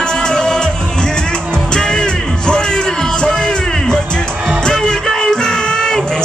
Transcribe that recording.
Get it, ladies, ladies, ladies. Here we go now.